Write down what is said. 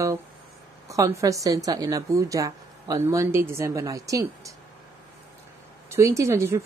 Conference Center in Abuja on Monday, December 19th. 2023.